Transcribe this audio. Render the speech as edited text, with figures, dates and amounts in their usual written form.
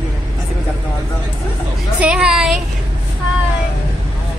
Say hi. Hi.